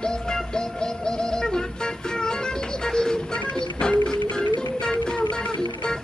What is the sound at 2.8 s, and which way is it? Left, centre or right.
Music, left.